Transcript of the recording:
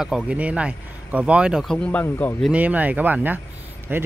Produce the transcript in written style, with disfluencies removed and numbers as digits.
Cỏ Guinea này, cỏ voi nó không bằng cỏ Guinea này các bạn nhá. Đấy.